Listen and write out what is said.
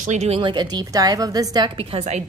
Doing like a deep dive of this deck because I